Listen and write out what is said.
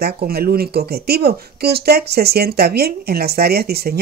Con el único objetivo que usted se sienta bien en las áreas diseñadas.